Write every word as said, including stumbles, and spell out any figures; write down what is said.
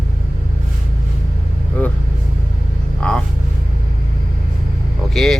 เออ เอา โอเค